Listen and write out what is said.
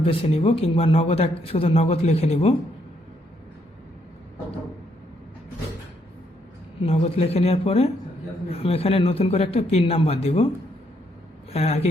বেছে নিব, কিংবা নগদ শুধু নগদ লিখে নিব। নগদ লিখে নেওয়ার পরে আমি এখানে নতুন করে একটা পিন নাম্বার দিব আর কি।